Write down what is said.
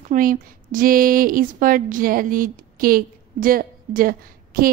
Cream. J is for jelly cake. J, J. K.